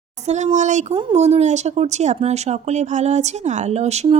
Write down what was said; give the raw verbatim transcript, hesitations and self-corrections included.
আসসালামু আলাইকুম বন্ধুরা, আশা করছি আপনারা সকলে ভালো আছেন। আর আল্লাহ অসীম।